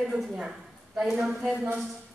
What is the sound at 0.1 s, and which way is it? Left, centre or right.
A woman's voice, centre.